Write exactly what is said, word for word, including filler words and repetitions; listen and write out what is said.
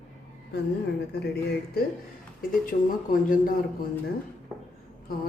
பாருங்க, அழகாக ரெடி ஆகிடுது. இது சும்மா கொஞ்சம்தான் இருக்கும் இந்த.